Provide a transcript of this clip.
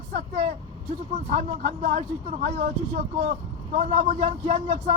역사 때 주주권 사명 감당할 수 있도록 하여 주시옵고, 또한 아버지 하나님 귀한 역사.